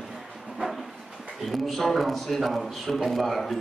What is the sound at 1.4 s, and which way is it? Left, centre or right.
Speech, centre.